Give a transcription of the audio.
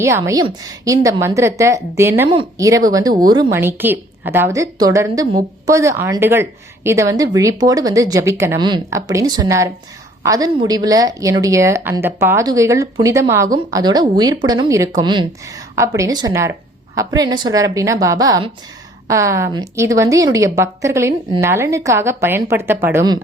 அமையும். இந்த மந்திரத்தை தினமும் இரவு வந்து 1 மணிக்கு, அதாவது தொடர்ந்து 30 ஆண்டுகள் இதை வந்து விழிப்போடு வந்து ஜபிக்கணும் அப்படின்னு சொன்னார். அதன் முடிவுல என்னுடைய அந்த பாதுகைகள் புனிதமாகும், அதோட உயிர்ப்புடனும் இருக்கும் அப்படின்னு சொன்னார். அப்புறம் என்ன சொல்றார் அப்படின்னா, பாபா, இது வந்து என்னுடைய பக்தர்களின் நலனுக்காக பயன்படுத்தப்படும்.